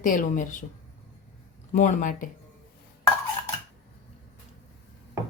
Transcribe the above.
તેલ ઉમેરશું મોણ માટે.